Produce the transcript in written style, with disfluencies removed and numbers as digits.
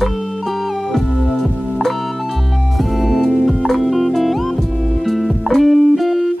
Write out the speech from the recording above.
(no speech)